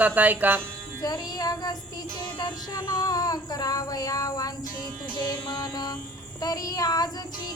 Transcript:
ऐका. जरी अगस्तीचे दर्शन करावया वांछी तुझे मन, तरी आजची.